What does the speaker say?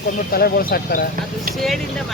ಒಂದು ತಲೆ ಬೋಳ್ಸಾಕ್ತಾರೆ. ಅದು ಶೇಡಿಂದ.